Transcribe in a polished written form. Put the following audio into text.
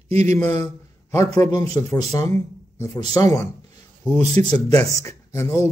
Edema, heart problems, and for someone who sits at desk and all